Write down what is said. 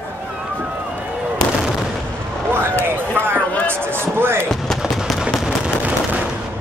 What a fireworks display.